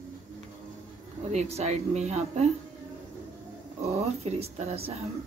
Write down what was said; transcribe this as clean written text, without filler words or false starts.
और एक साइड में यहाँ पे, और फिर इस तरह से हम।